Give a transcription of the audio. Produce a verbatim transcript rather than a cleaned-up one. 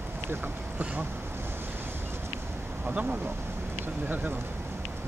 Stefan. Ja. Ja, den var bra. Det här redan.